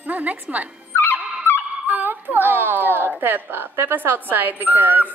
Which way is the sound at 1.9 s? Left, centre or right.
Right.